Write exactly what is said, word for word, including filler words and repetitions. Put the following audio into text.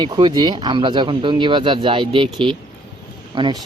খুঁজি, আমরা যখন টঙ্গী বাজার যাই দেখি অনেক।